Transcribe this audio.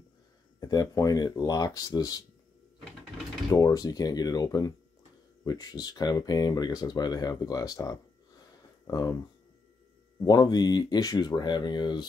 At that point, it locks this door so you can't get it open, which is kind of a pain, but I guess that's why they have the glass top. One of the issues we're having is